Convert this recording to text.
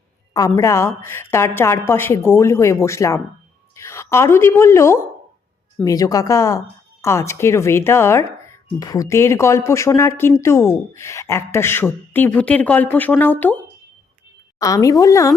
আমরা তার চারপাশে গোল হয়ে বসলাম। আরুদি বলল, মেজো কাকা, আজকের ওয়েদার ভূতের গল্প শোনার, কিন্তু একটা সত্যি ভূতের গল্প শোনাও তো। আমি বললাম,